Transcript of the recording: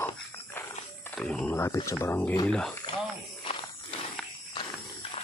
Ito yung malapit sa barangay nila.